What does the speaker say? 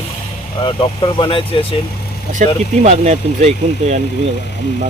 Doctor बनायचे असेल अशा किती मागण्या आहेत तुमच्या एकूण ते आणि तुम्ही?